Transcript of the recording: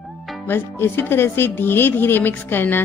बस इसी तरह से धीरे धीरे मिक्स करना।